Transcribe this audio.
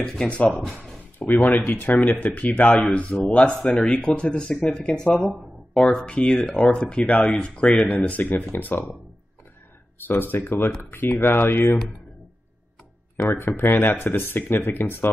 Significance level. But we want to determine if the p-value is less than or equal to the significance level, or if the p-value is greater than the significance level. So let's take a look, p-value, and we're comparing that to the significance level.